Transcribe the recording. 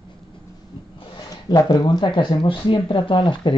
La pregunta que hacemos siempre a todas las